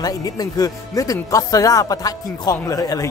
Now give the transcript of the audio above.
นะอีกนิดนึงคือนึกถึงก็อดซิลล่าปะทะคิงคองเลยอะไร